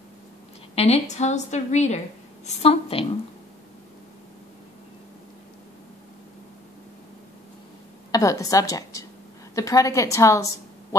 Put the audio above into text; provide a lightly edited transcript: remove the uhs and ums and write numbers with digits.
And it tells the reader something about the subject. The predicate tells what